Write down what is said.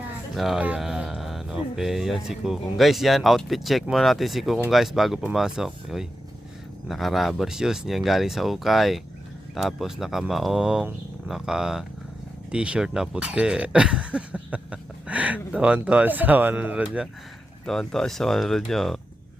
Oh, yan. Okay, yan si Kukong. Guys, yan. Outfit check muna natin si Kukong, guys, bago pumasok. Uy. Naka rubber shoes. Yan galing sa ukay. Tapos nakamaong, naka t-shirt na puti. Tawan-tawa sa 100 niya. Tawan-tawa sa 100 niya.